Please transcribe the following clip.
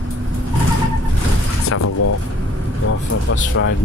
Let's have a walk. Go for a bus ride.